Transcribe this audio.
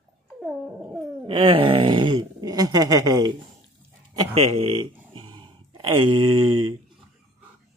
Hey, hey, hey, hey.